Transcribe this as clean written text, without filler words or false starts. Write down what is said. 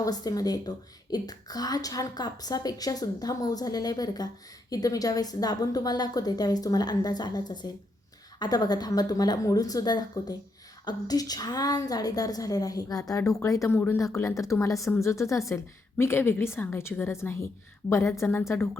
अवस्थेमध्ये येतो. इतका छान कापसापेक्षा सुद्धा मऊ झालेला आहे बरं का. इथं मी ज्यावेळेस दाबून तुम्हाला दाखवते त्यावेळेस तुम्हाला अंदाज आलाच असेल. आता बघा, थांबा, तुम्हाला मोडूनसुद्धा दाखवते. अगदी छान जाळीदार झालेला आहे. आता ढोकळा इथं मोडून दाखवल्यानंतर तुम्हाला समजतच असेल, मी काही वेगळी सांगायची गरज नाही. बऱ्याच जणांचा ढोकळा.